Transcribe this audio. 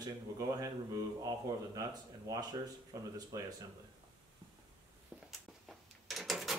We'll go ahead and remove all four of the nuts and washers from the display assembly.